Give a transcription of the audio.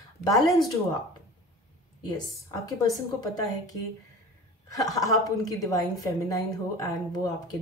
Balanced हो आप। Yes, आपके पर्सन को पता है कि आप उनकी डिवाइन फेमिनाइन हो एंड वो आपके।